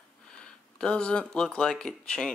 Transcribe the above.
Doesn't look like it changed.